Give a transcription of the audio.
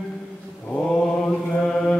Օրհնեցցէ։